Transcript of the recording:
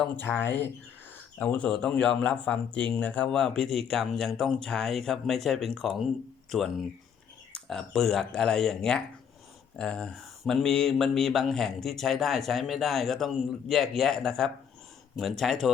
ต้องใช้ อาวุโสต้องยอมรับความจริงนะครับ ว่าพิธีกรรมยังต้องใช้ครับ ไม่ใช่เป็นของส่วน เปลือกอะไรอย่างเงี้ย มันมีบางแห่งที่ใช้ได้ใช้ไม่ได้ก็ต้องแยกแยะนะครับ เหมือนใช้โทร